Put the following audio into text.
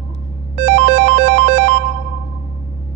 (no speech)